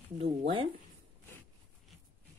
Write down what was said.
2.